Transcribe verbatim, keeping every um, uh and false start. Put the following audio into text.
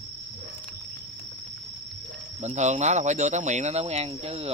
Bình thường nó là phải đưa tới miệng nó mới ăn chứ.